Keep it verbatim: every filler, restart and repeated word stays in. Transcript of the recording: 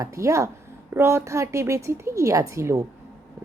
গাঁথিয়া রথ হাটে বেচিতে গিয়াছিল।